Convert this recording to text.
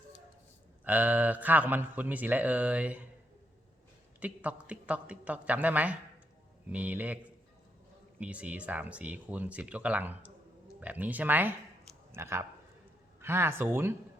ค่าของมันคุณมีสีอะไรเอ่ย ติ๊กตอกติ๊กตอกติ๊กตอกจำได้ไหม มีเลข มีสี 3 สีคูณ 10 ยกกำลัง แบบนี้ใช่ไหมนะครับ 50